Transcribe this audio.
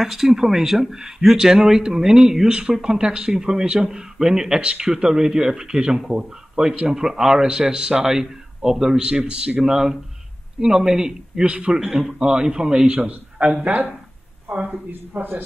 Context information, you generate many useful context information when you execute the radio application code. For example, RSSI of the received signal, you know, many useful informations. And that part is processed.